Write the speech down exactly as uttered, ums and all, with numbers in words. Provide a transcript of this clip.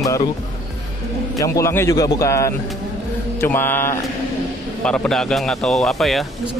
Baru. Yang pulangnya juga bukan cuma para pedagang atau apa ya.